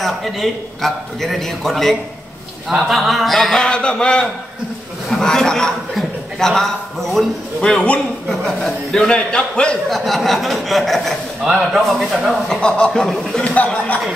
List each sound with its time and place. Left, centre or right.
0.0 s a man's voice: centre
3.6 s a man's voice: centre
7.6 s a man's voice: centre
8.3 s a man's voice: centre
9.3 s a man's voice: centre
9.8 s a man's voice: centre
12.6 s a man's voice: centre
12.9 s a man's voice: centre